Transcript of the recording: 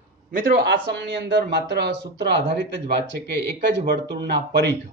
મિત્રો, આ સમની અંદર માત્ર સૂત્ર આધારિત જ વાત છે કે એક જ વર્તુળના પરિઘ.